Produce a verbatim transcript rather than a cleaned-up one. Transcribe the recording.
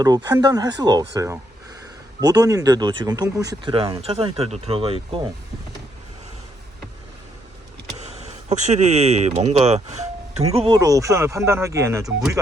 판단을 할 수가 없어요. 모던인데도 지금 통풍 시트랑 차선 이탈도 들어가 있고, 확실히 뭔가 등급으로 옵션을 판단하기에는 좀 무리가.